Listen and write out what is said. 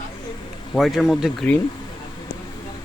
হোয়াইটের মধ্যে গ্রিন।